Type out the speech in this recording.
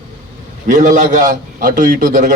వీళ్ళలాగా అటు ఇటు తిరగ.